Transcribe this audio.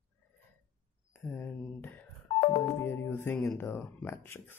And why we are using in the matrix.